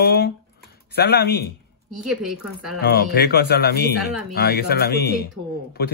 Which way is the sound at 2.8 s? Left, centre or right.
Left.